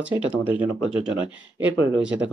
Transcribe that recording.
আছে, এটা তোমাদের জন্য প্রযোজ্য নয়। এরপরে রয়েছে দেখো।